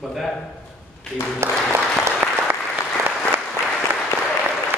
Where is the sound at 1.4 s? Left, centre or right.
Right.